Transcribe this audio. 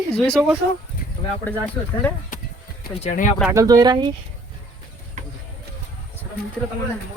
જોઈ શકો છો. હવે આપણે જઈશું અત્યારે, પણ જેને આપણે આગળ જોઈ રહી. ચલો મિત્રો, તમને.